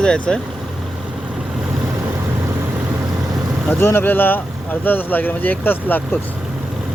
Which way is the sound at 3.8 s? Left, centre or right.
Left.